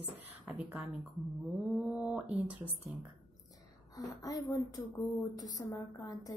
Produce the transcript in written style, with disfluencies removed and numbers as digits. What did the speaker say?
Are becoming more interesting. I want to go to Samarkand.